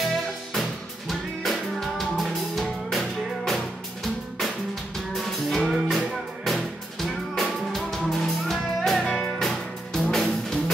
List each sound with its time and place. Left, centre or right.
0.5 s music: centre
9.0 s music: centre
9.4 s music: centre